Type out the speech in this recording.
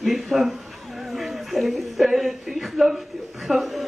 סליחה, אני מצטערת שאכזבתי אותך.